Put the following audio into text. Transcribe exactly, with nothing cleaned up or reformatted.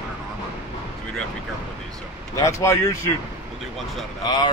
Armor, so we do have to be careful with these. So that's why you're shooting. We'll do one shot of that. All